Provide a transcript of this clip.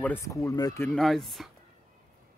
Over the school making nice.